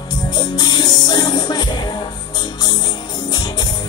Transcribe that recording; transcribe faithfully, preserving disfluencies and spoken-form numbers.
Be a simple man.